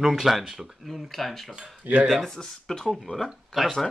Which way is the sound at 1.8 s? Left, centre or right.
Right.